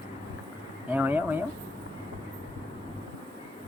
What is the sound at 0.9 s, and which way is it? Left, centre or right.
Speech, centre.